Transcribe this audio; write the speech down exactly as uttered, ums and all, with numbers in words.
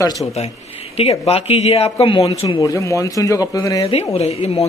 Search होता है, ठीक है। बाकी ये आपका मानसून मोड, जो मानसून जो कपड़े नहीं आते वो ये।